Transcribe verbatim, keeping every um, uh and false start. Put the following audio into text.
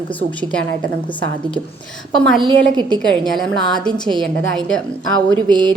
നമുക്ക് സൂക്ഷിക്കാനായിട്ട് നമുക്ക് സാധിക്കും. അപ്പോൾ മല്ലിയില കിട്ടിക്കഴിഞ്ഞാൽ നമ്മൾ ആദ്യം ചെയ്യേണ്ടത് അതിന്റെ ആ ഒരു വേര്.